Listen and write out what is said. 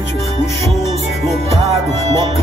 Os shows lotado, mó.